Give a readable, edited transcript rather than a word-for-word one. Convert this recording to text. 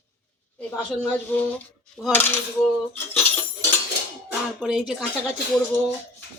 এই বাসন মাজবো, ঘর মুছবো, তারপরে এই যে কাছাকাছি করবো।